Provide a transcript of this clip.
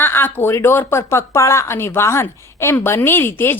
આ કોરિડોર પર પગપાળા અને વાહન એમ બંને રીતે.